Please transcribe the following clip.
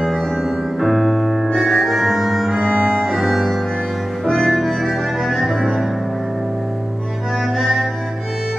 (no speech)